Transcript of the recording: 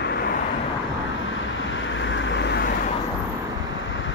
(no speech)